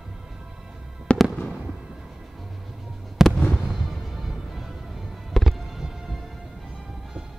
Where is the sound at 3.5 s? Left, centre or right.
Centre.